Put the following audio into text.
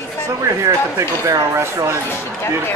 So we're here at the Pickle Barrel Restaurant in beautiful